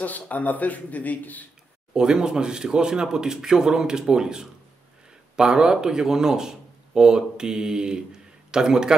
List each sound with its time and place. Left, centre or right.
0.0 s speech: left
2.0 s speech: centre